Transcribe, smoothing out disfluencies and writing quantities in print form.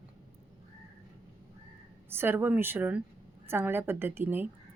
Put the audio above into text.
सर्व मिश्रण चांगल्या पद्धतीने.